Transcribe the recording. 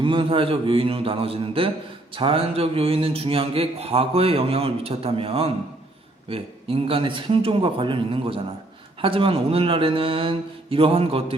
인문사회적 요인으로 나눠지는데 자연적 요인은 중요한 게 과거에 영향을 미쳤다면 왜? 인간의 생존과 관련 있는 거잖아. 하지만 오늘날에는 이러한 것들이